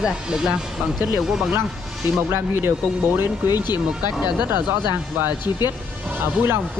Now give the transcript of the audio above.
Được làm bằng chất liệu gỗ bằng lăng thì Mộc Lam Huy đều công bố đến quý anh chị một cách rất là rõ ràng và chi tiết. Vui lòng.